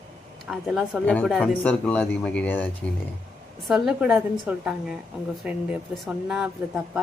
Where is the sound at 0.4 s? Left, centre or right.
Centre.